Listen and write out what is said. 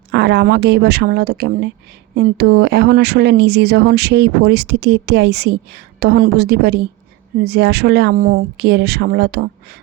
আর আমাকেই বা সামলাতো কেমনে। কিন্তু এখন আসলে নিজে যখন সেই পরিস্থিতিতে আইছি তখন বুঝতে পারি যে আসলে আম্মু কি এর সামলাতো।